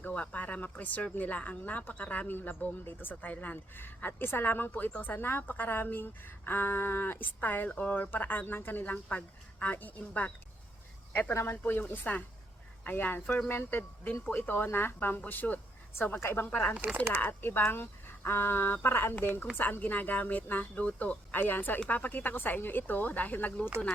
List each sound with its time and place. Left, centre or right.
0.0 s speech: left
11.1 s a woman's voice: left